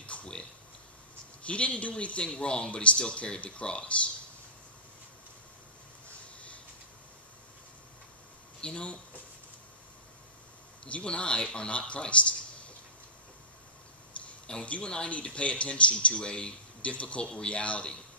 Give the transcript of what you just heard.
Quit. He didn't do anything wrong, but he still carried the cross. You know, you and I are not Christ. And you and I need to pay attention to a difficult reality.